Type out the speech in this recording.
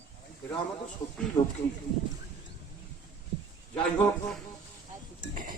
এরা আমাদের সত্যিই লক্ষ্মী। যাই হোক।